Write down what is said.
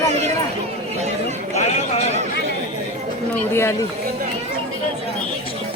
नवरी आली.